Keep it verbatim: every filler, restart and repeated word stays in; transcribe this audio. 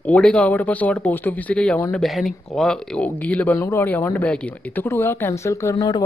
Order එක ආවට පස්සේ ඔයාට පෝස්ට් ඔෆිස් එකේ යවන්න බැහැනේ. ඔයා ගිහිල්ලා බලනකොට ඔයාට යවන්න බෑ කියනවා. එතකොට ඔයා කැන්සල් කරනවට.